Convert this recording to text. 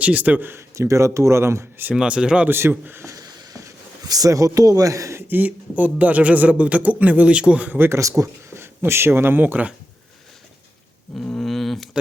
Чистив, температура там 17 градусів. Все готове. І от даже вже зробив таку невеличку викраску. Ну, ще вона мокра. Та.